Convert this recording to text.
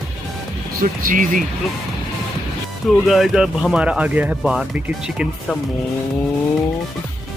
So cheesy. So guys, अब हमारा आ गया है बारबेक्यू चिकन समोसा।